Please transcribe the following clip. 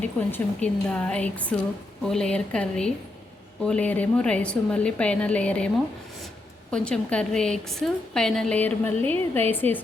కొంచెం కింద eggs, ఓ layer curry, ఓ layer ఏమో రైస్, మళ్ళీ పైన లేయర్ ఏమో కొంచెం కర్రీ, ఎగ్స్, పైన లేయర్ మళ్ళీ రైస్.